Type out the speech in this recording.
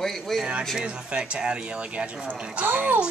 Wait, And I activate his effect to add a yellow gadget from deck to hand.